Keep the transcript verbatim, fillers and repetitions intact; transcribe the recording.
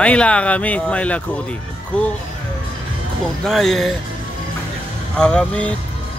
ܡܐ ܝܠܗ ܐܪܡܝܬ، ܡܐ ܝܠܗ ܟܘܪܕܝ؟ ܟܘܪܕܝܐ، ܐܪܡܝܬ.